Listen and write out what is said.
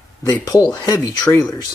They pull heavy trailers.